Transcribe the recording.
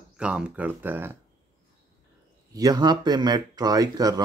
काम करता है। यहाँ पे मैं ट्राई कर रहा